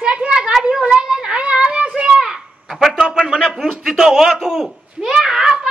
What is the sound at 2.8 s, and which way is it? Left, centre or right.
A man's voice, centre.